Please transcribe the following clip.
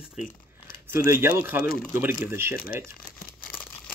So the yellow color, nobody gives a shit, right?